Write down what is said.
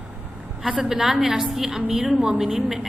हज़रत बिलाल ने अर्ज़ की, अमीरुल मोमिनीन, मैं।